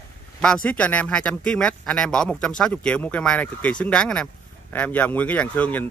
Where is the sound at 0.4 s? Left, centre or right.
Centre.